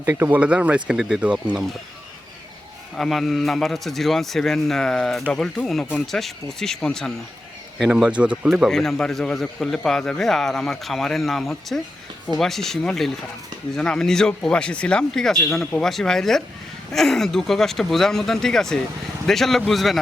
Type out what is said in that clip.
একটু বলে দেন, আমরা স্ক্রিনে দিয়ে দেবো আপনার নাম্বার। আমার নাম্বার হচ্ছে 01722492555। এই নাম্বার যোগাযোগ করলে পাবে। এই নাম্বারে যোগাযোগ করলে পাওয়া যাবে। আর আমার খামারের নাম হচ্ছে প্রবাসী শিমল ডেলি ফার্ম। এই জন্য আমি নিজেও প্রবাসী ছিলাম, ঠিক আছে, এই জন্য প্রবাসী ভাইদের দুঃখ কষ্ট বোঝার মতন, ঠিক আছে, দেশের লোক বুঝবে না।